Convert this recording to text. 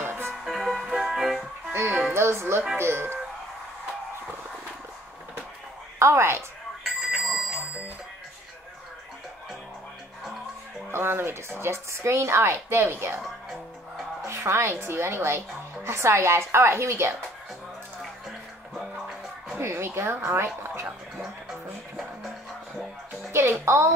Those look good. Alright. Hold on, let me just adjust the screen. Alright, there we go. Trying to, anyway. Sorry, guys. Alright, here we go. Here we go. Alright. Getting all